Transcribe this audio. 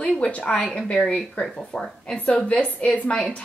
Which I am very grateful for. And so this is my